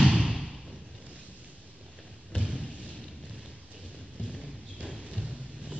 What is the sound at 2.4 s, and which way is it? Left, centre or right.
Thump, right.